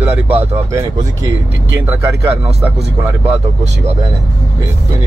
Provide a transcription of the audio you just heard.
Della ribalta, va bene? Così chi entra a caricare non sta così con la ribalta o così, va bene? Quindi.